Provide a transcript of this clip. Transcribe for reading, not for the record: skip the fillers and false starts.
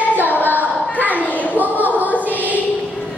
久了，看你呼不呼吸。